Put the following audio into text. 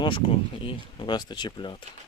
Ножку і вести чіпляти.